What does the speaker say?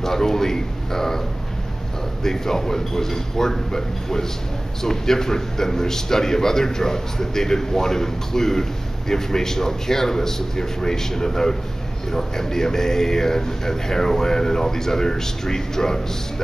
Not only they felt was important, but was so different than their study of other drugs that they didn't want to include the information on cannabis with the information about, you know, MDMA and heroin and all these other street drugs.